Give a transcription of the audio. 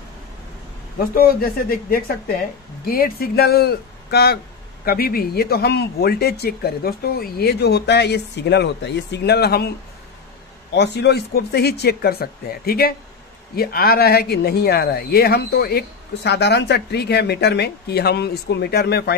दोस्तों जैसे देख सकते हैं गेट सिग्नल का कभी भी, ये तो हम वोल्टेज चेक करें दोस्तों, ये जो होता है ये सिग्नल होता है, ये सिग्नल हम ऑसिलोस्कोप से ही चेक कर सकते हैं, ठीक है। ये आ रहा है कि नहीं आ रहा है, ये हम तो एक साधारण सा ट्रिक है मीटर में कि हम इसको मीटर में